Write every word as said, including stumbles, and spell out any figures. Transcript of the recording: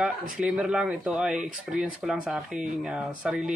Disclaimer lang, ito ay experience ko lang sa aking uh, sarili.